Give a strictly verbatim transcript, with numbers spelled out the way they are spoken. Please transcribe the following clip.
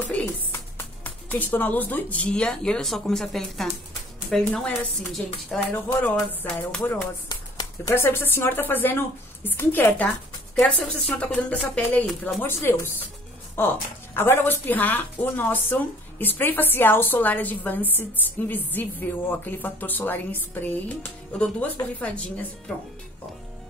Feliz. Gente, tô na luz do dia e olha só como essa pele tá. A pele não era assim, gente. Ela era horrorosa, era horrorosa. Eu quero saber se a senhora tá fazendo skincare, tá? Quero saber se a senhora tá cuidando dessa pele aí, pelo amor de Deus. Ó, agora eu vou espirrar o nosso spray facial Solar Advanced Invisível, ó, aquele fator solar em spray. Eu dou duas borrifadinhas e pronto, ó.